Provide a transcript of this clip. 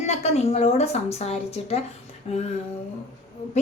എന്നൊക്കെ നിങ്ങളോട് സംസാരിച്ചിട്ട്.